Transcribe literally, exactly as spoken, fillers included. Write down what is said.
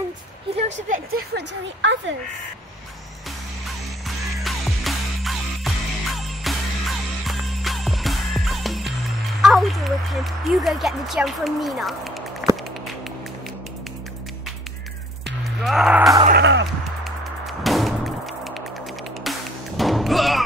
And he looks a bit different to the others. I'll deal with him. You go get the gem from Nina. Ah!